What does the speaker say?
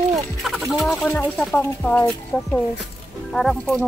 Kumuha ko na isa pang cart kasi parang puno.